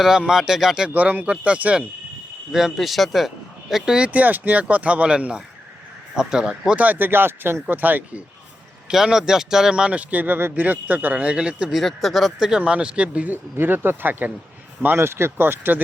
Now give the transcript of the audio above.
মাঠে ঘাটে গরম করতেছেন বিএনপির সাথে, একটু ইতিহাস নিয়ে কথা বলেন না। আপনারা কোথায় থেকে আসছেন, কোথায় কি, কেন দেশটারে মানুষকে এইভাবে বিরক্ত করেন? এগুলিতে বিরক্ত করার থেকে মানুষকে বিরত থাকেন, মানুষকে কষ্ট।